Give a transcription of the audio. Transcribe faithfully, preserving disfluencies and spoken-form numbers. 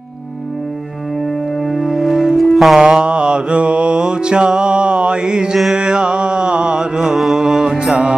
আরো চাই যে আরো চাই।